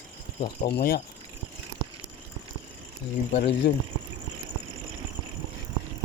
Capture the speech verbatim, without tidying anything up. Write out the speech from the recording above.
Baka mamaya. May baril yun.